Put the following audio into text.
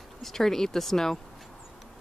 He's trying to eat the snow.